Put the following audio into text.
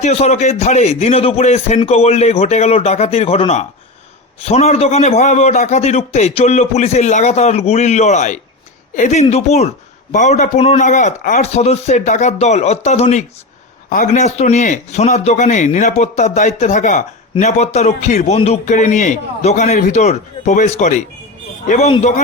জাতীয় সড়কের ধারে দিন দুপুরে সেনকো গোল্ডে ঘটে গেল ডাকাতির ঘটনা। সোনার দোকানে ভয়াবহ ডাকাতি রুখতে চলল পুলিশের লাগাতার গুলির লড়াই। এদিন দুপুর 12টা 15 নাগাদ 8 সদস্যের ডাকাত দল অত্যাধুনিক আগ্নেয়াস্ত্র নিয়ে সোনার দোকানে নিরাপত্তার দায়িত্বে থাকা নিরাপত্তারক্ষীর বন্দুক কেড়ে নিয়ে দোকানের ভিতর প্রবেশ করে এবং দোকান।